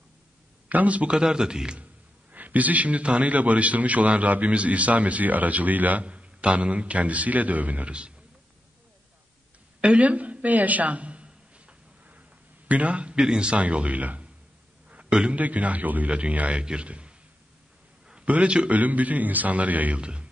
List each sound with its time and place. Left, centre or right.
0.7 s a man's voice: right
1.1 s a man's voice: centre
2.3 s a man's voice: right
9.8 s a sound: right
12.6 s a man's voice: right
14.9 s a sound: right
15.3 s a man's voice: right
18.2 s a man's voice: right
20.0 s a man's voice: centre